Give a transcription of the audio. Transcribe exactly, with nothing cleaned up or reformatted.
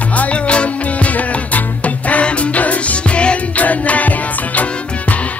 I on me now. Ambush in the night.